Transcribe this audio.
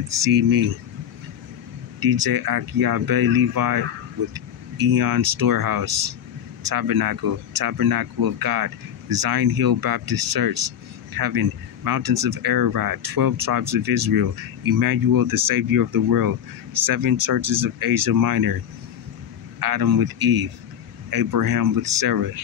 See me. DJ Akeeya Bey Levi with Eon Storehouse, Tabernacle, Tabernacle of God, Zion Hill Baptist Church, Heaven, Mountains of Ararat, 12 Tribes of Israel, Emmanuel, the Savior of the World, 7 Churches of Asia Minor, Adam with Eve, Abraham with Sarah.